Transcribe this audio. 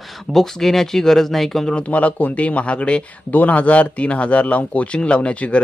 Books घेण्याची गरज नाही किंवा मित्रांनो तुम्हाला कोणतेही महागडे 2000 3000 लावून कोचिंग लावण्याची गरज.